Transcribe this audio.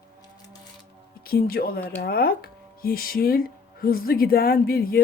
İkinci olarak yeşil hızlı giden bir